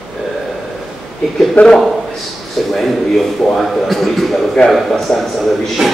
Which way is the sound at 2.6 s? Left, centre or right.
Centre.